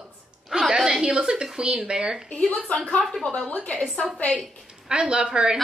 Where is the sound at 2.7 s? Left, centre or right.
Left.